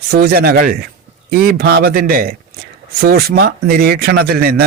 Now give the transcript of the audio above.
സൂചനകൾ ഈ ഭാവത്തിന്റെ സൂക്ഷ്മ നിരീക്ഷണത്തിൽ നിന്ന്.